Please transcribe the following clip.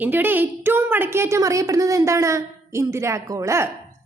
ഇന്ത്യയുടെ ഏറ്റവും വടക്കേയറ്റം അറിയപ്പെടുന്നത് എന്താണ്? ഇന്ദിരാകോള്.